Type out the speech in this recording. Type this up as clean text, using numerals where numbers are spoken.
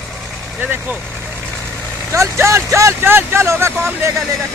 ये देखो, चल चल चल चल चल, होगा काम, लेगा लेगा।